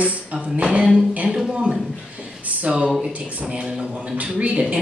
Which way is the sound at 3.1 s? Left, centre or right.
Right.